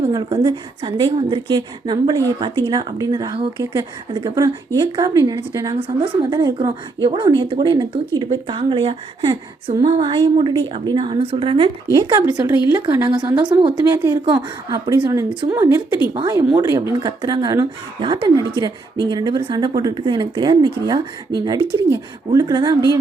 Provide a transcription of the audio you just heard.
இவங்களுக்கு வந்து சந்தேகம் வந்திருக்கே, நம்மளையே பார்த்தீங்களா அப்படின்னு ராகவ் கேட்க, அதுக்கப்புறம் ஏக்கா அப்படின்னு நினச்சிட்டேன், நாங்கள் சந்தோஷமாக தானே இருக்கிறோம், எவ்வளோ நேற்று கூட என்னை தூக்கிட்டு போய் தாங்கலையா, சும்மா வாயை மூடுடி அப்படின்னு அனு சொல்கிறாங்க. ஏக்கா அப்படி சொல்கிற? இல்லைக்கா நாங்கள் சந்தோஷமாக ஒத்துமையாக தான் இருக்கோம் அப்படின்னு சொன்ன, சும்மா நிறுத்துடி வாயை மூடுறி அப்படின்னு கத்துறாங்க அனு. யார்கிட்ட நடிக்கிற? நீங்கள் ரெண்டு பேரும் சண்டை போட்டுக்கிட்டு இருக்கிறது எனக்கு தெரியாது நினைக்கிறியா? நீ நடிக்கிறீங்க, உள்ளுக்குள்ள தான் அப்படியே.